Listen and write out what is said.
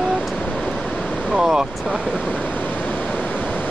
Oh, Tyler.